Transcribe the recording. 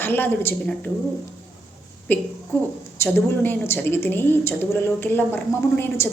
ప్రహ్లాదుడు చెప్పినట్టు పెక్కు చదువులు నేను చదివి తిని, చదువులలోకెల్లా మర్మమును నేను చదివి.